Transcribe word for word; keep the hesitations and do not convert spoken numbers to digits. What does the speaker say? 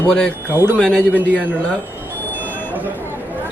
അതുപോലെ crowd management ചെയ്യാനുള്ള.